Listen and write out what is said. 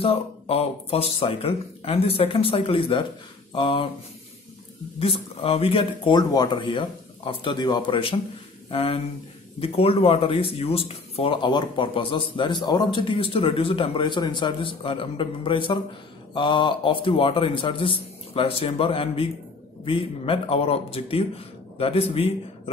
The first cycle, and the second cycle is that we get cold water here after the evaporation, and the cold water is used for our purposes. That is, our objective is to reduce the temperature inside this temperature of the water inside this flash chamber, and we met our objective. That is, we